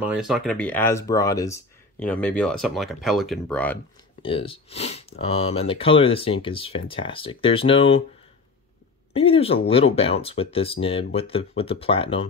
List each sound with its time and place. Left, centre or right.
0.0 s speech: centre
4.2 s speech: centre
9.1 s speech: centre